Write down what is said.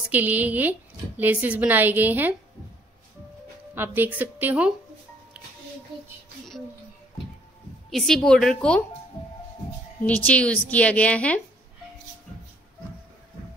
के लिए ये लेसेस बनाए गए हैं, आप देख सकते हो। इसी बॉर्डर को नीचे यूज किया गया है।